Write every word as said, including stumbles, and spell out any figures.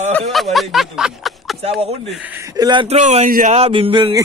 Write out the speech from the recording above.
Il a trop mangé, ah, bim bim.